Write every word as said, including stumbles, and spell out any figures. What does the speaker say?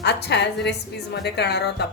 आज छायाज रेसिपीजमध्ये करणार आहोत.